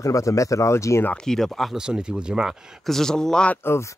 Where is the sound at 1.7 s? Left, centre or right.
Centre.